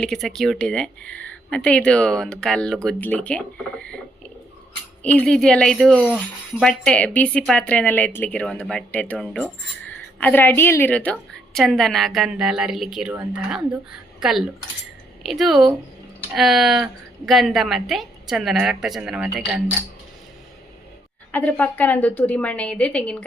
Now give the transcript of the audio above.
ಸಹ ಕ್ಯೂಟ್ ಇದೆ. ಮತ್ತು ಇದು ಒಂದು ಕಲ್ಲು ಗುದ್ದಲಿಕ್ಕೆ. ಇದಿದೆಯಲ್ಲ, ಇದು ಬಟ್ಟೆ ಬಿಸಿ ಪಾತ್ರೆನೆಲ್ಲ ಎತ್ತಲಿಕ್ಕಿರುವ ಒಂದು ಬಟ್ಟೆ ತುಂಡು. ಅದರ ಅಡಿಯಲ್ಲಿರೋದು ಚಂದನ ಗಂಧ ಎಲ್ಲ ಅರಿಲಿಕ್ಕಿರುವಂತಹ ಒಂದು ಕಲ್ಲು. ಇದು ಗಂಧ ಮತ್ತು ಚಂದನ, ರಕ್ತ ಚಂದನ ಮತ್ತು ಗಂಧ. ಅದರ ಪಕ್ಕ ನಂದು ತುರಿಮಣೆ ಇದೆ, ತೆಂಗಿನಕಾಯಿ.